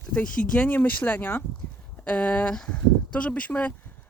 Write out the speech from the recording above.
Tej higienie myślenia, to żebyśmy